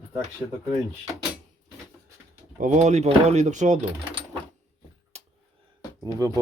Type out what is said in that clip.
I tak się to kręci. Powoli, powoli do przodu. Mówią.